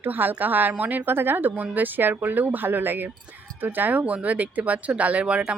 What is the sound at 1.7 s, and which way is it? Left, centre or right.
Speech, right.